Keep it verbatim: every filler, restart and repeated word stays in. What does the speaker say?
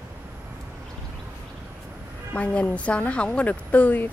Mà nhìn sao nó không có được tươi.